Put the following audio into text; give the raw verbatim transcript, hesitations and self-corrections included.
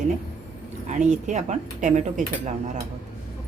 आणि इथे आपण टॅमॅटो केचप लावणार आहोत.